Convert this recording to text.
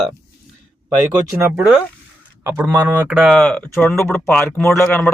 పైకి వచ్చినప్పుడు అప్పుడు మనం ఇక్కడ చూడండి, ఇప్పుడు పార్క్ మోడ్లో.